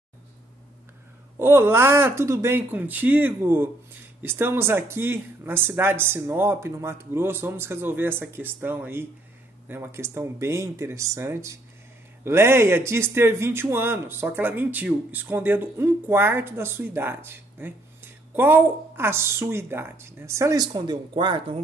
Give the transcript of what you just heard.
Olá, tudo bem contigo? Estamos aqui na cidade de Sinop, no Mato Grosso. Vamos resolver essa questão aí, né? Uma questão bem interessante. Leia diz ter 21 anos, só que ela mentiu, escondendo um quarto da sua idade, né? Qual a sua idade? Né? Se ela escondeu um quarto, nós vamos